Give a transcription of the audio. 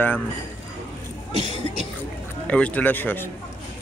It was delicious.